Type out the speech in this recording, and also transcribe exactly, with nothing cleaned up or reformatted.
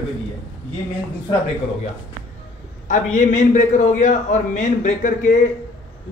पे दी है। ये मेन दूसरा ब्रेकर हो गया। अब ये मेन ब्रेकर हो गया और मेन ब्रेकर के।